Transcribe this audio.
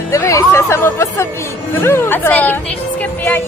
Дивися, само по собі. Круто. А це електричне піаніно.